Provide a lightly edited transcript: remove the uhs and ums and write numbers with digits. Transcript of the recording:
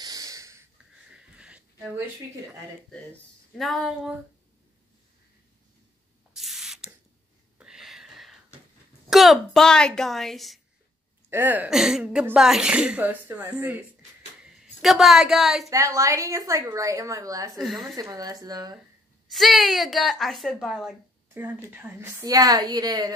I wish we could edit this. No. Goodbye, guys. Ugh. Goodbye. Too close to my face. Goodbye, guys. That lighting is like right in my glasses. I'm gonna take my glasses off. See you guys. I said bye like 300 times. Yeah, you did.